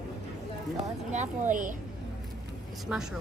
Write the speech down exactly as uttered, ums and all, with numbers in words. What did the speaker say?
Oh, it's Napoli. It's mushroom.